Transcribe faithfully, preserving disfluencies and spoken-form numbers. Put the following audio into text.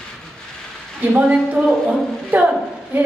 이번엔 또 어떤